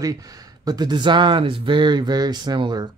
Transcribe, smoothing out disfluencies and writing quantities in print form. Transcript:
But the design is very, very similar.